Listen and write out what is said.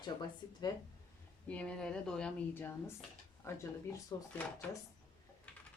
Basit ve yemelere doyamayacağınız acılı bir sos yapacağız.